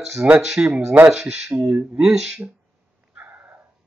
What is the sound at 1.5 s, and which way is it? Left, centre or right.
Speech, right.